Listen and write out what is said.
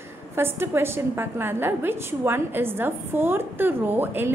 First question பார்க்கலாம். அதில் which one is the fourth row?